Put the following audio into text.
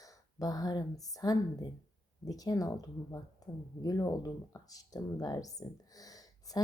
Baharım sendin, diken oldum battım, gül oldum açtım dersin. Sen.